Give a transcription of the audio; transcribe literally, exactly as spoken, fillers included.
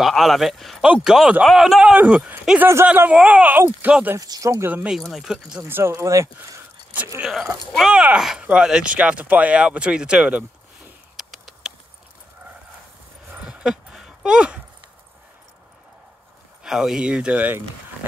I'll have it. Oh, God. Oh, no. He's a tug of war. Oh, God, they're stronger than me when they put themselves... When they... Right, they're just going to have to fight it out between the two of them. How are you doing?